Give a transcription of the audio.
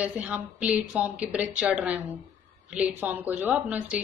जैसे हम प्लेटफॉर्म के ब्रिज चढ़ रहे हों, प्लेटफॉर्म को जो अपना।